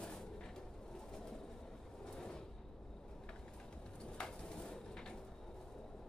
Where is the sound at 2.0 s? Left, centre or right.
Centre.